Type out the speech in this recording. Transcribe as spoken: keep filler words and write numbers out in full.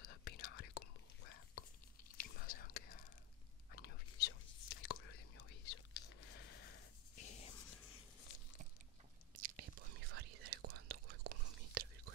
Da abbinare comunque, ecco, in base anche a, al mio viso, ai colori del mio viso. E, e poi mi fa ridere quando qualcuno mi, tra virgolette,